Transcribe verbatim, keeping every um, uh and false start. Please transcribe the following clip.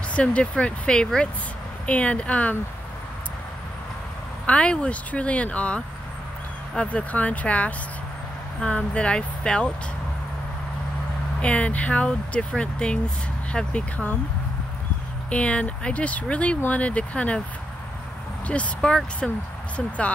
Some different favorites, and um, I was truly in awe of the contrast um, that I felt and how different things have become. And I just really wanted to kind of just spark some, some thought.